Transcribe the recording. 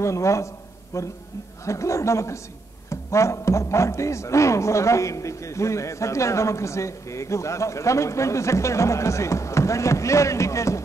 Was for secular democracy, for parties who have got the secular democracy, the commitment to secular democracy. That is a clear indication.